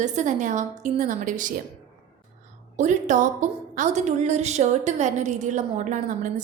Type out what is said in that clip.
Dress തന്നെയാവാം ഇന്ന് നമ്മുടെ വിഷയം. ഒരു ടോപ്പും അതിന്റെ ഉള്ളിലൊരു ഷർട്ടും വരുന്ന രീതിയിലുള്ള മോഡലാണ് നമ്മളിന്ന്.